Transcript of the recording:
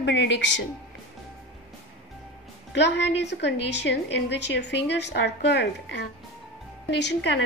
Benediction. Clawhand is a condition in which your fingers are curved and condition can